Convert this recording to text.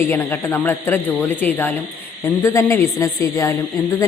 ചെയ്യണം കേട്ടോ. നമ്മൾ എത്ര ജോലി ചെയ്താലും എന്ത് തന്നെ ബിസിനസ് ചെയ്താലും എന്ത് തന്നെ.